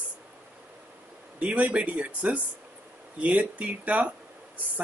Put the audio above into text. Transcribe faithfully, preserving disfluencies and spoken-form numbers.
Dy by dx is a theta.